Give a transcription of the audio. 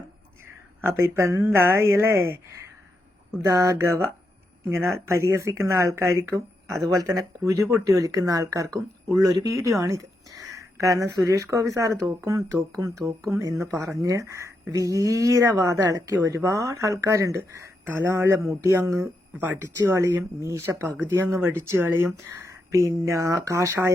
അപ്പം ഇപ്പം എന്തായല്ലേ ഉദാഗവ ഇങ്ങനെ പരിഹസിക്കുന്ന ആൾക്കാർക്കും അതുപോലെ തന്നെ കുരുപൊട്ടി ഒലിക്കുന്ന ആൾക്കാർക്കും ഉള്ളൊരു വീഡിയോ ആണിത്. കാരണം സുരേഷ് ഗോപി സാറ് തോക്കും തോക്കും തോക്കും എന്ന് പറഞ്ഞ് വീരവാദം ഇളക്കി ഒരുപാട് ആൾക്കാരുണ്ട്. തലയിലെ മുടി അങ്ങ് വടിച്ചു കളയും, മീശ പകുതി അങ്ങ് വടിച്ചു കളയും, പിന്നെ കാഷായ.